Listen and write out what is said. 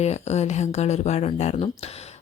ലെഹങ്കകൾ ഒരുപാടുണ്ടായിരുന്നു.